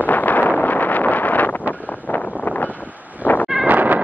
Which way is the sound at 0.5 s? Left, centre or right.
Left.